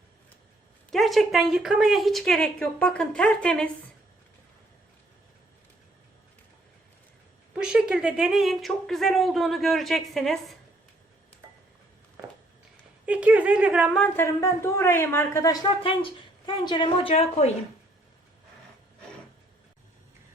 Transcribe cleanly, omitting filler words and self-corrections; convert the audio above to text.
Gerçekten yıkamaya hiç gerek yok. Bakın tertemiz. Bu şekilde deneyin. Çok güzel olduğunu göreceksiniz. 250 gram mantarımı ben doğrayayım arkadaşlar. Tenceremi ocağa koyayım.